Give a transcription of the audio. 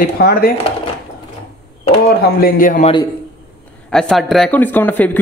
फाड़ दें और हम लेंगे हमारे ऐसा ड्रैगन, इसको हमने फेविक्विक।